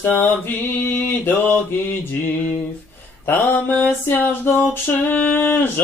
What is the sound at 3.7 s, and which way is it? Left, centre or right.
Music, left.